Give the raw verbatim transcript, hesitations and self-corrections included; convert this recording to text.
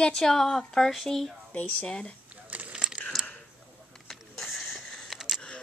Get you off, Percy, they said.